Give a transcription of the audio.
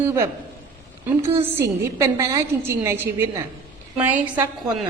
คือแบบ มันคือสิ่งที่เป็นไปได้จริง ๆ ในชีวิตน่ะไหมสักคนน่ะ